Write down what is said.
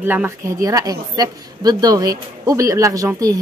La marque هذه رائع بزاف بال doré وب l'argenté.